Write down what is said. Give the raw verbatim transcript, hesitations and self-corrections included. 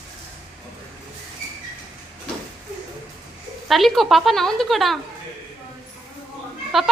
தள்ளிக்கோ பாப்பா, நான் வந்து கூடா. பாப்பா.